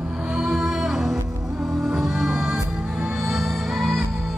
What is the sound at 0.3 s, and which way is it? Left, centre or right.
Music, centre.